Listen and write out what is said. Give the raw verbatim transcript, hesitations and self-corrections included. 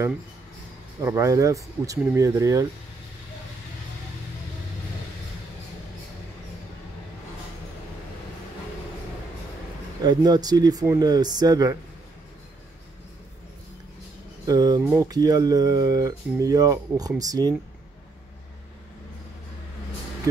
أربعة آلاف وثمنمية ريال. عندنا التليفون السابع نوكيا مية وخمسين.